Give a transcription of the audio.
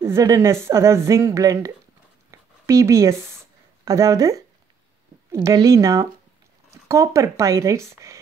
ZnS அதாவது zinc blend, PBS அதாவது galena, copper pyrites.